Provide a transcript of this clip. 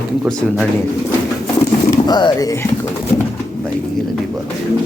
কি করছি ওনার নিয়ে। আরে কবুতর বাইরে গেলে বিপদ।